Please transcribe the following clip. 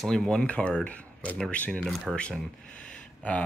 It's only one card, but I've never seen it in person.